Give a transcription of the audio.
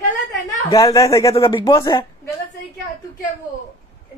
गलत है ना? गलत है सही क्या? तू क्या बिग बॉस है? गलत सही क्या? तू क्या वो?